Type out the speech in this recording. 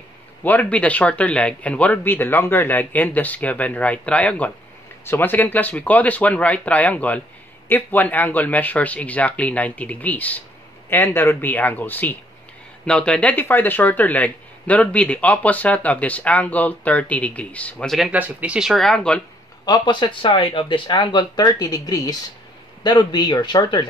What would be the shorter leg and what would be the longer leg in this given right triangle? So once again, class, we call this one right triangle if one angle measures exactly 90 degrees, and that would be angle C. Now, to identify the shorter leg, that would be the opposite of this angle 30 degrees. Once again, class, if this is your angle, opposite side of this angle 30 degrees, that would be your shorter leg.